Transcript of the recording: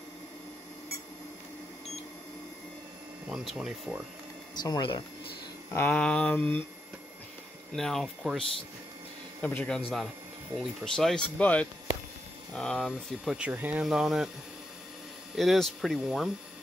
124, somewhere there. Now, of course, temperature gun's not wholly precise, but if you put your hand on it, it is pretty warm.